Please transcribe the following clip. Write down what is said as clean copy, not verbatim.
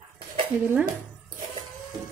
இதில்.